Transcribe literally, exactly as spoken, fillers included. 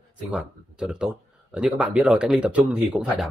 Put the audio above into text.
Sinh hoạt cho được tốt. Như các bạn biết rồi, cách ly tập trung thì cũng phải đảm.